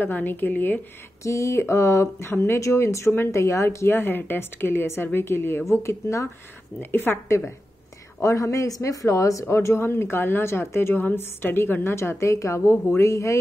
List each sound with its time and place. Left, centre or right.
0.0 s a woman's voice: left
1.2 s a woman's voice: left
2.3 s a woman's voice: left
2.6 s a woman's voice: left
5.7 s a woman's voice: left
6.8 s a woman's voice: left
7.2 s a woman's voice: left
9.5 s a woman's voice: left